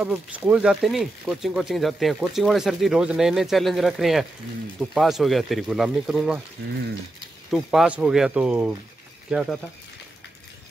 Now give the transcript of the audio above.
अब स्कूल जाते नहीं, कोचिंग जाते हैं, कोचिंग वाले सर जी रोज नए नए चैलेंज रख रहे हैं। तू पास हो गया तेरी गुलामी करूंगा, तू पास हो गया तो क्या कहा था,